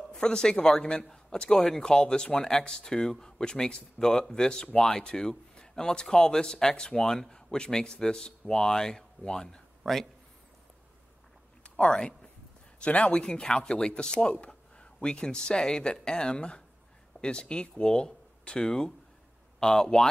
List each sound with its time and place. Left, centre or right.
0.1 s speech: centre
9.8 s speech: centre
11.6 s a sound: left
12.8 s speech: left